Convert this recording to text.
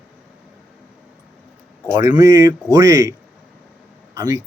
কর্মে করে আমি।